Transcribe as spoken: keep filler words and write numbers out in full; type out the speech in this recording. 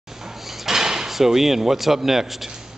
So Ian, what's up next?